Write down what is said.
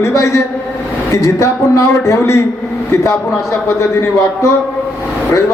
पाहिजे की जिथं आपण नावं ठेवली तिथं आपण अशा पद्धतीने वागतो. रविवार.